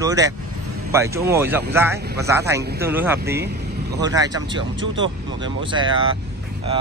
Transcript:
Đối đẹp, 7 chỗ ngồi rộng rãi và giá thành cũng tương đối hợp lý, có hơn 200 triệu một chút thôi. Một cái mẫu xe.